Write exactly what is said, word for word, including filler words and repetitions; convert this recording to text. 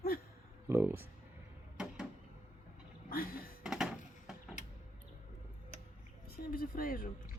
Luz. Się nie będzie frajerzył.